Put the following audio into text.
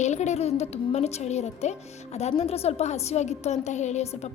ಮೇಲ್ಗಡೆ ಇರೋದ್ರಿಂದ ತುಂಬಾ ಚಳಿ ಇರುತ್ತೆ. ಅದಾದ ನಂತರ ಸ್ವಲ್ಪ ಹಸಿವಾಗಿತ್ತು ಅಂತ ಹೇಳಿ ಸ್ವಲ್ಪ.